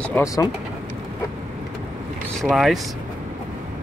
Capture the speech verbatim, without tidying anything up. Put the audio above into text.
Awesome. Slice.